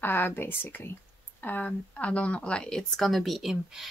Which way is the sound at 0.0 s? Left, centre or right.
Left.